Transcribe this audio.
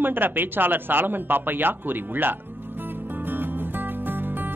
மன்ற பேச்சாளர் சாலமன் பாப்பையா கூறியுள்ளார்.